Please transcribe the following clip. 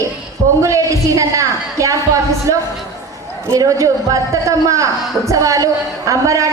పొంగులేటి సీనన్న camp ఆఫీస్లో ఈరోజు బతుకమ్మ ఉత్సవాలు అంబరాన్ని.